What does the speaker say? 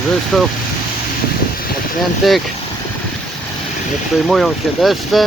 Turystów mokniętych, nie przejmują się deszczem.